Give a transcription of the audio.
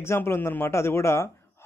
Example ఉందన్నమాట, అది కూడా.